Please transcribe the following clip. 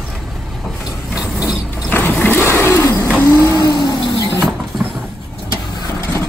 (no speech)